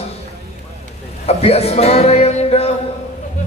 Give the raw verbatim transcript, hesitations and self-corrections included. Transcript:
Api asmara yang dahulu.